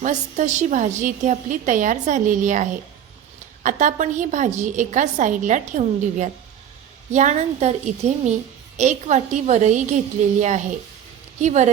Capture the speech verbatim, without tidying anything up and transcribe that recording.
मस्त अशी भाजी इथे आपली तयार झालेली आहे. आता आपण ही भाजी एका साईडला ठेवून देऊयात. यानंतर इथे मी एक वाटी वरई घेतलेली आहे. ही वरई.